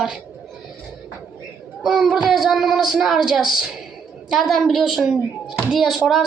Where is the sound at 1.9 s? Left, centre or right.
Centre.